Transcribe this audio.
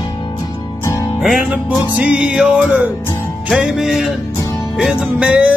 And the books he ordered came in the mail.